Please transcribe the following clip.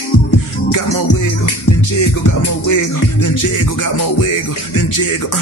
Got more wiggle, then jiggle, got more wiggle, then jiggle, got more wiggle, then jiggle.